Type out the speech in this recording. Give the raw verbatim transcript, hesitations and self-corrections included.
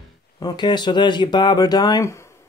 Okay, so there's your Barber dime.